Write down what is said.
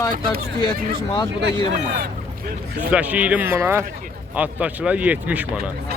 Ayıqlar cütü 70 manat, bu da 20 manat. Üstdəki 20 manat, altdakılar 70 manat.